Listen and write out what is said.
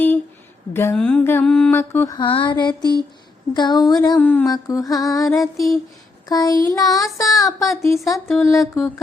గంగమ్మకు హారతి, గౌరమ్మకు హారతి, కైలాసపతి సతులకు.